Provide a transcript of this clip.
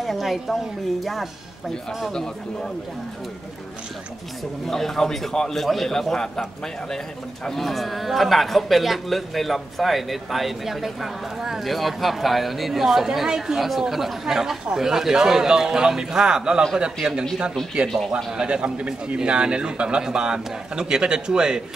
ยังไงต้องมีญาติไปเฝ้าอยู่ที่โน่นจ้ะ ต้องเขาวิเคราะห์ลึกเลยแล้วผ่าตัดไม่อะไรให้มันชัด ขนาดเขาเป็นลึกๆในลำไส้ในไตเนี่ยเขายังนั่นได้ เดี๋ยวเอาภาพถ่ายเหล่านี้เดี๋ยวส่งให้สาธารณสุขขนาด ครับ เผื่อเขาจะช่วย เรามีภาพแล้วเราก็จะเตรียมอย่างที่ท่านสมเกียรติบอกว่าเราจะทำกันเป็นทีมงานในรูปแบบรัฐบาลท่านสมเกียรติก็จะช่วย